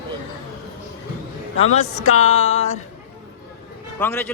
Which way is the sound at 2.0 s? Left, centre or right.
Left.